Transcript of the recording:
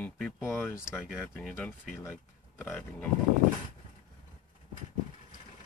People is like that and you don't feel like driving among them.